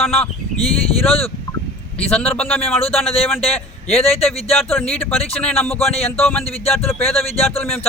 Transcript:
ఈరోజు ఈ సందర్భంగా మేము అడుగుతున్నది ఏమంటే, ఏదైతే విద్యార్థులు నీటి పరీక్షనే నమ్ముకొని ఎంతోమంది విద్యార్థులు, పేద విద్యార్థులు మేము.